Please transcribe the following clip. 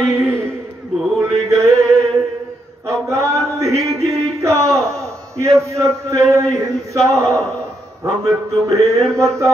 भूल गए। और गांधी जी का ये सत्य अहिंसा हम तुम्हें बता।